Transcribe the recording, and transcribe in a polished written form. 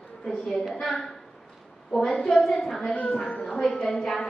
这些的。那我们就正常的立场，可能会跟家长。